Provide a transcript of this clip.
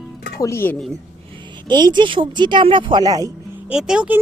ফলিয়ে নিন। এই যে সবজিটা আমরা ফলাই, এতেও কিন্তু।